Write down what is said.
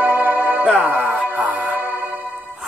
Ah.